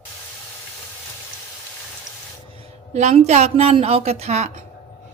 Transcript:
หลังจากนั้นเอากระทะ